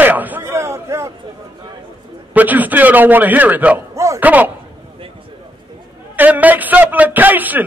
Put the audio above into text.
But you still don't want to hear it, though. Come on. And make supplication.